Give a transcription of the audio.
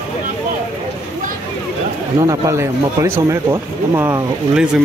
Unaona pale mapolisi wamewekwa ama ulinzi.